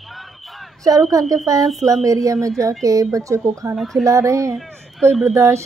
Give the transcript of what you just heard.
शाहरुख खान के fans slum area में जाके बच्चे को खाना खिला रहे हैं। कोई वृद्धाश्रम।